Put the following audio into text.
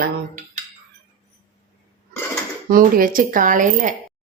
மூடி வச்சு காலையில்.